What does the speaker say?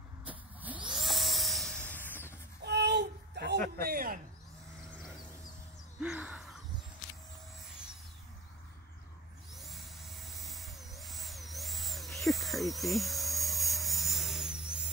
Oh, oh man! You're crazy.